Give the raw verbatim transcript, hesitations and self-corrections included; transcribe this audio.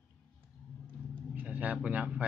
Misalnya saya punya file.